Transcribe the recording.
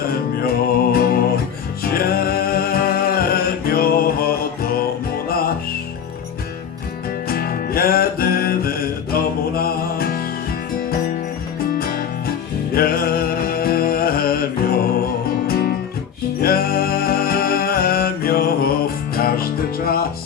Ziemio, ziemio, domu nasz, jedyny domu nasz. Ziemio, ziemio, w każdy czas.